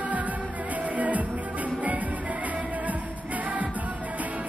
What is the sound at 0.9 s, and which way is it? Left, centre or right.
Music, right.